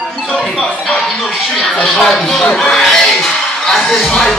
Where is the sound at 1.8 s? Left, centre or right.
Centre.